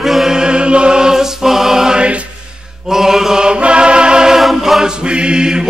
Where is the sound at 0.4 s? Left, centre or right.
Right.